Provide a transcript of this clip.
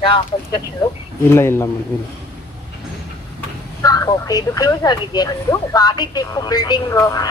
Construction? ಇಲ್ಲ ಇಲ್ಲ madam, ಇಲ್ಲ. ಓಕೆ, ಇದು ಕ್ಲೋಸ್ ಆಗಿದೆಯಾ ನಿಮ್ದು? ಬೇಕು ಬಿಲ್ಡಿಂಗ್.